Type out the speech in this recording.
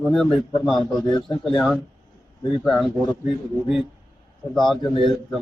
یونین میت پردھان بلدیو سنگھ کلیان، میری بھین گرپریت روبی، سردار جرنیل۔